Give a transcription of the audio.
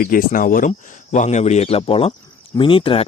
நோட்டிஃபிகேஷனாக வரும். வாங்க வீடியோக்குள்ள போகலாம். Mini tractor.